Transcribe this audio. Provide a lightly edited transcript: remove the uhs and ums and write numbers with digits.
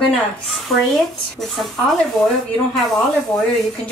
I'm gonna spray it with some olive oil. If you don't have olive oil, you can